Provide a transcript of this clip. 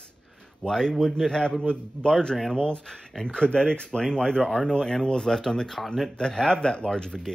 Why wouldn't it happen with larger animals? And could that explain why there are no animals left on the continent that have that large of a gape?